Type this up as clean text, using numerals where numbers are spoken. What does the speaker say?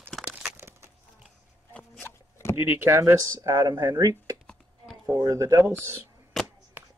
UD Canvas, Adam Henrique for the Devils.